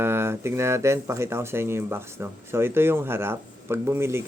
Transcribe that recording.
Tingnan natin, pakita ko sa inyo yung box, no. So, ito yung harap. Pag bumili